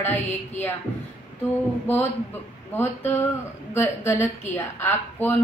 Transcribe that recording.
ये किया, तो बहुत बहुत गलत किया। आप कौन?